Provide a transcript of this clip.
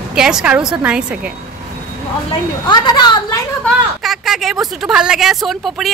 Case কাৰো ওচৰত নাই চাগে। অনলাইন দিওঁ। অ দাদা, অনলাইন হ'ব। কাক কাক এই বস্তুটো ভাল লাগে? চোন পাপৰি।